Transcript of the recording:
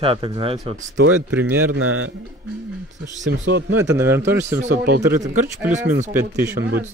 Так, знаете, вот стоит примерно 700, ну это, наверное, тоже 700, полторы, короче, плюс-минус 5000 он будет.